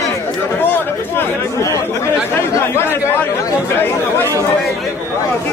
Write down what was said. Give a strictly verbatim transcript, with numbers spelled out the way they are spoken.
Look at his face now. You got his body. Look at his face.